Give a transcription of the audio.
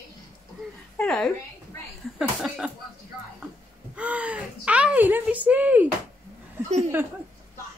Hello. Hey, let me see.